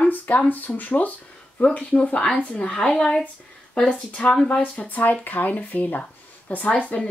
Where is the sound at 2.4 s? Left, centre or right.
Left.